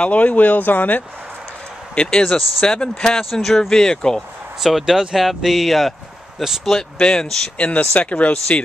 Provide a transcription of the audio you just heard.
Alloy wheels on it. It is a 7-passenger vehicle, so it does have the split bench in the second row seat.